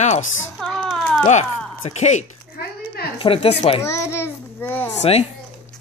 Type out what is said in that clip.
House. Look, it's a cape. Put it this way. What is this? See?